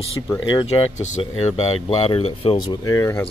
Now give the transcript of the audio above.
Super AirJack. This is an airbag bladder that fills with air, has